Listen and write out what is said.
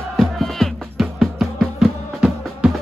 (no speech)